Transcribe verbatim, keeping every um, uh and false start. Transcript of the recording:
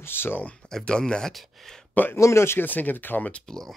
So I've done that. But let me know what you guys think in the comments below.